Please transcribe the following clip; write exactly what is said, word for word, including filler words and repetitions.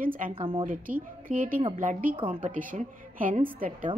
And commodity, creating a bloody competition, hence the term.